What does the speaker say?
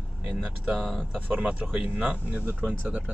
Jednak ta forma trochę inna, nie do końca taka.